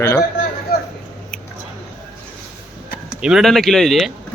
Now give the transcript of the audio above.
ఏమి రేట్ అన్న కిలో ఇది?